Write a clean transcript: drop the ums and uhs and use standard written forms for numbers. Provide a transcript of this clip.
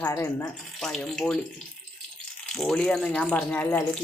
ഇന്ന് പഴംബോളി. ബോളിയെന്ന് ഞാൻ പറഞ്ഞാൽ അല്ലെങ്കിൽ.